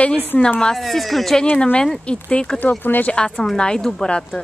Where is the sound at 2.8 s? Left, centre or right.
Left.